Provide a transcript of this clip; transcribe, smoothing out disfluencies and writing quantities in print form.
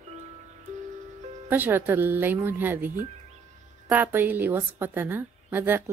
قشرة الليمون هذه تعطي لوصفتنا مذاق.